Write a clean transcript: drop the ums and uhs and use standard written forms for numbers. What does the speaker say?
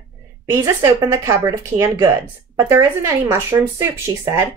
Beezus opened the cupboard of canned goods. But there isn't any mushroom soup, she said.